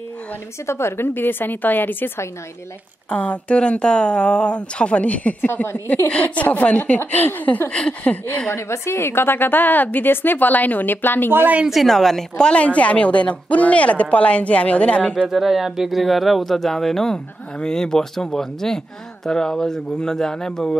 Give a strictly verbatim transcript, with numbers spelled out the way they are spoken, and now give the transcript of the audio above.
भनेपछि तपाईँहरूको पनि विदेश जाने तयारी चाहिँ छैन अहिलेलाई? तुरन्त छ पनि छ पनि छ पनि। ए भनेपछि कता कता विदेश नै पलायन हुने प्लानिङ? पलायन चाहिँ नगर्ने, पलायन चाहिँ हामी हुँदैनौँ, कुनै हालतमा पलायन चाहिँ हामी हुँदैन। हामी बेचेर यहाँ बिक्री गरेर उता जाँदैनौँ, हामी यहीँ बस्छौँ बस्नु चाहिँ। तर अब घुम्न जाने।